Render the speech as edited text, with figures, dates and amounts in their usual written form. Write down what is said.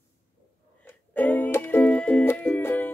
Lady.